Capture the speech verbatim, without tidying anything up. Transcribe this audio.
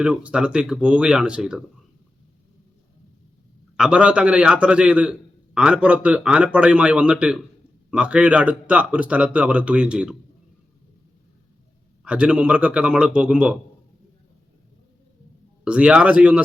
ഒരു സ്ഥലത്തേക്ക് പോവുകയാണ് ചെയ്തത്. അബ്രഹത്ത് അങ്ങനെ യാത്ര ചെയ്ത് ആനപ്പുറത്ത് ആനപ്പടയുമായി വന്നിട്ട് മക്കയുടെ അടുത്ത ഒരു സ്ഥലത്ത് അവർ എത്തുകയും ചെയ്തു. ഹജ്ജിനും ഉംറക്കൊക്കെ നമ്മൾ പോകുമ്പോൾ സിയാറ ചെയ്യുന്ന.